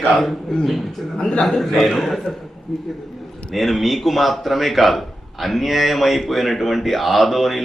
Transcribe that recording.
కాదు, నేను మీకు మాత్రమే కాదు, అన్యాయమైపోయినటువంటి ఆదోని.